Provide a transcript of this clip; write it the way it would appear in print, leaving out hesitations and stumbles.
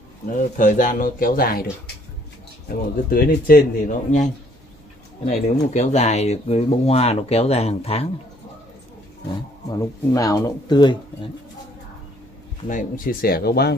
Nó thời gian nó kéo dài được. Nhưng mà cứ tưới lên trên thì nó cũng nhanh. Cái này nếu mà kéo dài cái bông hoa nó kéo dài hàng tháng. Đấy, mà lúc nào nó cũng tươi. Đấy. Hôm nay cũng chia sẻ các bác.